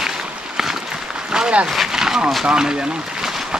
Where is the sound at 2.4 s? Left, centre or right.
Centre.